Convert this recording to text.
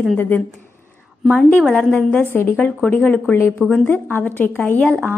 இருந்தது. மண்டி வளர்ந்திருந்த செடிகள் கொடிகளுக்குள்ளே புகுந்து அவற்றை கையால்.